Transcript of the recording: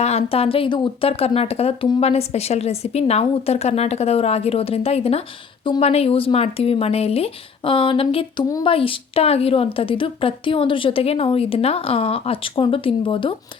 ಅಂತ ಅಂದರೆ ಇದು ಉತ್ತರ ಕರ್ನಾಟಕದ ತುಂಬಾ ಸ್ಪೆಷಲ್ ರೆಸಿಪಿ. ನಾವು ಉತ್ತರ ಕರ್ನಾಟಕದವರು ಆಗಿರೋದ್ರಿಂದ ಇದನ್ನು ತುಂಬಾ ಯೂಸ್ ಮಾಡ್ತೀವಿ ಮನೆಯಲ್ಲಿ. ನಮಗೆ ತುಂಬ ಇಷ್ಟ ಆಗಿರುವಂಥದ್ದು ಇದು. ಪ್ರತಿಯೊಂದ್ರ ಜೊತೆಗೆ ನಾವು ಇದನ್ನು ಹಚ್ಕೊಂಡು ತಿನ್ಬೋದು.